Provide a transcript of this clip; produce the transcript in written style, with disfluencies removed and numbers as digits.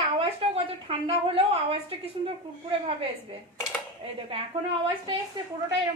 আওয়াজটাও কত ঠান্ডা হলেও আওয়াজটা কি সুন্দর কুরকুরে ভাবে আসবে। এই দেখো এখনো আওয়াজটা এসছে, পুরোটা।